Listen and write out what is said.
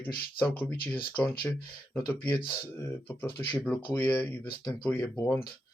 Jak już całkowicie się skończy, no to piec po prostu się blokuje i występuje błąd.